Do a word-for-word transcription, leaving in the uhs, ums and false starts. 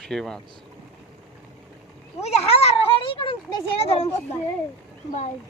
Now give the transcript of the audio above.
সে মাছ। ওই যে হাওয়ার হেড়ি কোন দেশে এটা ধরুন ভাই।